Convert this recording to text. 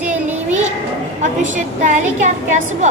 50 000 64 talik korobkasi bor.